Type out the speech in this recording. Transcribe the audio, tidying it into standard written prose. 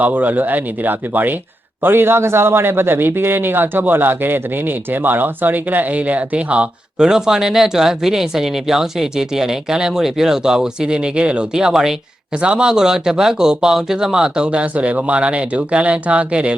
သွားဖို့တော့လိုအပ်နေသေးတာဖြစ်ပါတယ်။ပေါ်တူဂီသားကစားသမားနဲ့ပတ်သက်ပြီးပြီးခဲ့တဲ့နေ့ကထွက်ပေါ်လာခဲ့တဲ့သတင်းတွေထဲမှာတော့ Saudi Club အဟီလန်အသင်းဟာ Bruno Fernandes အတွက်ဗီတိန်စံချိန်တွေပြောင်းရွှေ့ကြေးတရက်နဲ့ကမ်းလှမ်းမှုတွေပြုလုပ်သွားဖို့စီစဉ်နေခဲ့တယ်လို့သိရပါတယ်။ကစားသမားကိုတော့တပတ်ကိုပေါင်1.3တန်းဆိုတဲ့ပမာဏနဲ့အတူကမ်းလှမ်းထားခဲ့တယ်။